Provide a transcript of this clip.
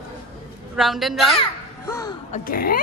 Round and round. Again?